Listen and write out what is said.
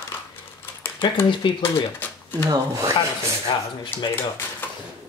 Do you reckon these people are real? No. I don't think they are. I think it's made up.